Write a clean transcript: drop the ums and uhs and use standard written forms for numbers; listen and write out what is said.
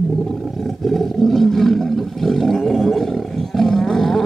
(no speech)